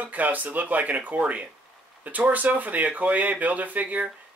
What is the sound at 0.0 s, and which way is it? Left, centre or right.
Speech, right.